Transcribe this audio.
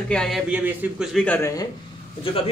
के आए हैं, BA BSc कुछ भी कर रहे हैं, जो कभी।